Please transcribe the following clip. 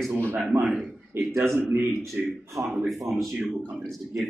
All of that money. It doesn't need to partner with pharmaceutical companies to give